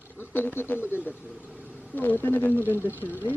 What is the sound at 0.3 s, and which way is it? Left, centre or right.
Speech, left.